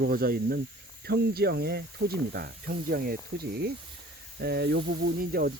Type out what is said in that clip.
이루어져 있는 평지형의 토지입니다. 평지형의 토지. 요 부분이 이제 어디